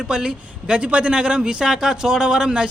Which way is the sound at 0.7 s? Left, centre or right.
Right.